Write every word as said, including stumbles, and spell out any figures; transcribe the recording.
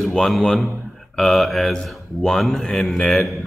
one one uh, as one and N A D.